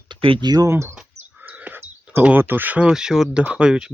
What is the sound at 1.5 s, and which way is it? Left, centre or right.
Speech, right.